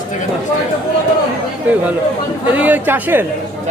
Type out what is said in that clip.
খুবই ভালো। এদিকে চাষের?